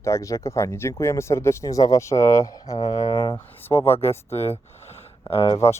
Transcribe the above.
Także kochani, dziękujemy serdecznie za wasze słowa, gesty, wasz